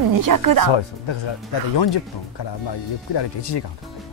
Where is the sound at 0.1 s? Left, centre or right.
Right.